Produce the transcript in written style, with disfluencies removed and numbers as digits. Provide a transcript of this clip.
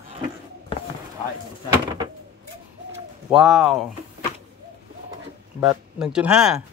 ว้าว แบต 1.5